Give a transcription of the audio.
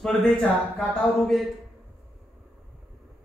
स्पर्धेच्या काठावर उभे आहेत.